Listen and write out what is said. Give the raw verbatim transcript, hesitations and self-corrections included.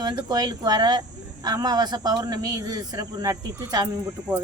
வந்து கோயிலுக்கு வர அமாவாசை, பௌர்ணமி இது சிறப்பு நடத்திட்டு சாமி கும்பிட்டு போவேன்.